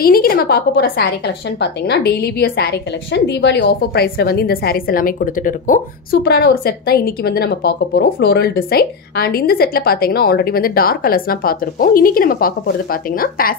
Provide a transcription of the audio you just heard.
இன்னைக்கு நம்ம பார்க்க போற saree collection பார்த்தீங்கன்னா daily wear saree collection. Deepavali offer பிரைஸ்ல வந்து இந்த சாரீஸ் எல்லாமே கொடுத்துட்டு இருக்கோம். சூப்பரான ஒரு செட் தான் இன்னைக்கு வந்து நம்ம பார்க்க போறோம். Floral design. And இந்த செட்ல பார்த்தீங்கன்னா ஆல்ரெடி வந்து டார்க் கலர்ஸ்லாம் பார்த்துருக்கோம். இன்னைக்கு நம்ம பார்க்க போறது பார்த்தீங்கன்னா.